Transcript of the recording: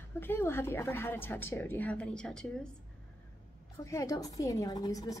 Okay, well, have you ever had a tattoo? Do you have any tattoos? Okay, I don't see any on you, so this